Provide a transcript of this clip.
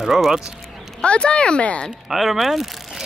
Robots. Oh, it's Iron Man. Iron Man?